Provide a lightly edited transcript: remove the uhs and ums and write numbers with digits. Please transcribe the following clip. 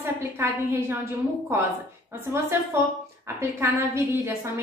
Ser aplicado em região de mucosa. Então, se você for aplicar na virilha, somente